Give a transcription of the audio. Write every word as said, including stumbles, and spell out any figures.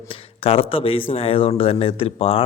കറുത്ത ബേസിനായതുകൊണ്ട് തന്നെ ഇത്തിരി പാടാണ്.